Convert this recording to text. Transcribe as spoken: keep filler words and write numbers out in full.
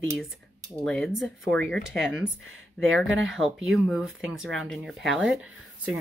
These lids for your tins, they're gonna help you move things around in your palette so you're